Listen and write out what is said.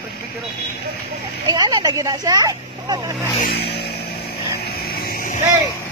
Ing ana na gyud na siya. Hey!